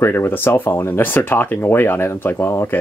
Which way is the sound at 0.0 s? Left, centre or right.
Left.